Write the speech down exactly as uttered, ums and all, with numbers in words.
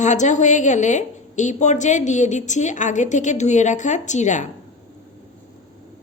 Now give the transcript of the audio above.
ভাজা হয়ে গেলে এই পর্যায়ে দিয়ে দিচ্ছি আগে থেকে ধুয়ে রাখা চিড়া।